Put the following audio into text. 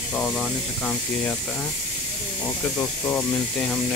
सावधानी से काम किया जाता है। ओके दोस्तों, अब मिलते हैं हम।